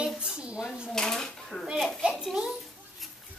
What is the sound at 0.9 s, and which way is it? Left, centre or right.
Speech, centre.